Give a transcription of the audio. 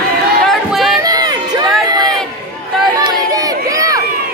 Third win. Third win. Third win.